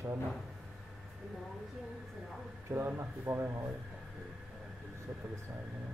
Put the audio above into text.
ច្រើនណាស់ ច្រើនណាស់2500សុទ្ធតែស្នេហ៍។